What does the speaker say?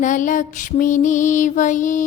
లక్ష్మి నీవై.